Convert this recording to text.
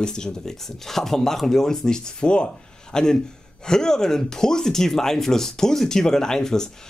Egoistisch unterwegs sind. Aber machen wir uns nichts vor, einen höheren und positiven Einfluss, positiveren Einfluss.